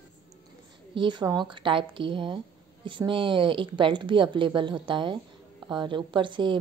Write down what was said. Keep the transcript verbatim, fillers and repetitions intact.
ये frock type की है, इसमें एक बेल्ट भी अवेलेबल होता है और ऊपर से।